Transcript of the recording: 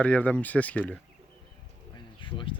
Her yerden bir ses geliyor. Aynen şu ağaçta.